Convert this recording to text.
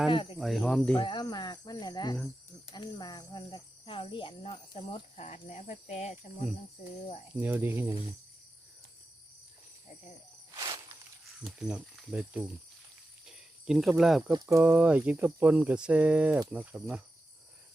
นอ้อยหอมดี ข่อยเอาหมากมันน่ะละ อันหมากมันละข้าวเลี่ยนเนาะสมดขาดเนี่ยเอาไปแปะสมดหนังสือไว้ เหนียวดีขึ้นอย่างนี้ ไปเถอะ นี่พี่น้องใบตูมกินกับลาบกับก้อย กินกับป่นก็แซ่บนะครับเนาะ